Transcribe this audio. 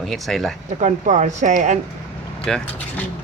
เฮ็ดใส่ละ แต่ก่อนป้อใส่อัน จ้ะ